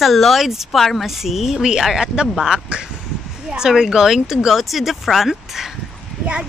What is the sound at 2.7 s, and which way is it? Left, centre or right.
Speech, right.